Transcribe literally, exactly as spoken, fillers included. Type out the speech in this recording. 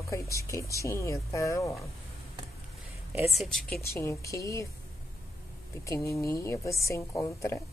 A etiquetinha, tá? Ó. Essa etiquetinha aqui, pequenininha, você encontra.